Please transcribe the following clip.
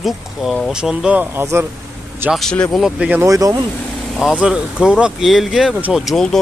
Ошондо азыр жакшы эле болот деген ойдомун. Азыр көбүрөөк элге ошо жолдор.